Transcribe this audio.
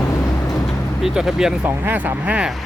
ปีจดทะเบียน 2535